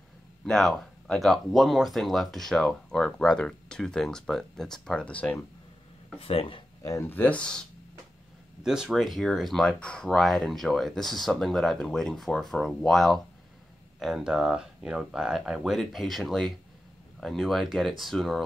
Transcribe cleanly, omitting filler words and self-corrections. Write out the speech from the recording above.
Now, I got one more thing left to show, or rather two things, but it's part of the same thing. And this right here is my pride and joy. This is something that I've been waiting for a while, and you know, I waited patiently. I knew I'd get it sooner or